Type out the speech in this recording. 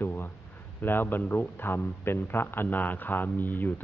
ตัว แล้วบรรลุธรรมเป็นพระอนาคามีอยู่